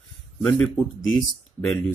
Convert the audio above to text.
When we put these values